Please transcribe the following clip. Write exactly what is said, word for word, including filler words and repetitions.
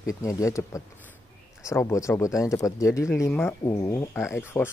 Speednya dia cepet, serobot-serobotannya cepat. Jadi lima U A X empat.